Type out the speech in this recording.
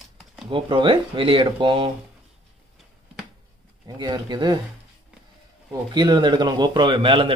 கோப்ரோவை வெளியே எடுப்போம். எங்கேயா இருக்குது? ஓ, கீழே இருந்து எடுக்கணும், கோப்ரோவை மேலேருந்து.